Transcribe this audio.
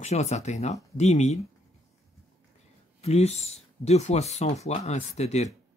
شنو غتعطينا؟ 10 000 plus 2 fois 100 fois 1, c'est-à-dire.